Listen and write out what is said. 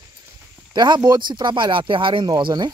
Terra boa de se trabalhar, terra arenosa, né?